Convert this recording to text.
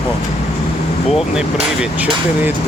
Повний привід, 4.